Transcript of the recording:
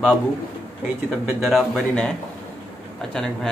बाबू, याची तब्येत जरा बरी नाही, अचानक.